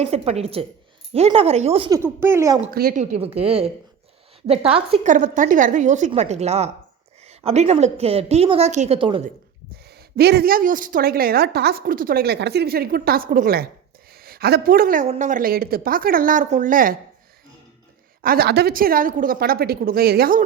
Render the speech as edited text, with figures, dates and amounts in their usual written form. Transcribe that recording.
Set பண்ணிடுச்சு. ஏன்டா வேறு யோசிக்க துப்பே இல்லையா அவங்க க்ரியேட்டிவ் டீமுக்கு? இந்த டாக்ஸிக் கருவை தாண்டி வேறு எதுவும் யோசிக்க மாட்டீங்களா அப்படின்னு நம்மளுக்கு டீமை தான் கேட்க தோணுது. வேறு எதையாவது யோசிச்சு தொலைங்களேன், ஏதாவது டாஸ்க் கொடுத்து தொலைங்களேன், கடைசி நிமிஷம் வரைக்கும் டாஸ்க் கொடுங்களேன், அதை போடுங்களேன் 1 ஹவரில் எடுத்து பார்க்க நல்லா இருக்கும்ல. அதை வச்சு ஏதாவது கொடுங்க, பணப்பெட்டி கொடுங்க, எதையாவது.